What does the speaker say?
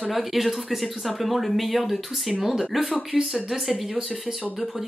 Et je trouve que c'est tout simplement le meilleur de tous ces mondes. Le focus de cette vidéo se fait sur deux produits.